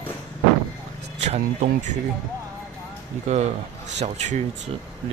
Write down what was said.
城东区一个小区这里。